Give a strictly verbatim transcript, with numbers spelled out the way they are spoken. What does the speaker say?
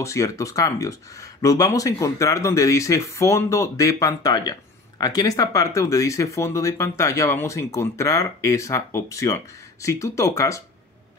Ciertos cambios. Los vamos a encontrar donde dice fondo de pantalla. Aquí en esta parte donde dice fondo de pantalla vamos a encontrar esa opción. Si tú tocas,